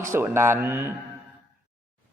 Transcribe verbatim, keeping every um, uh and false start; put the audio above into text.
ภิกษุนั้น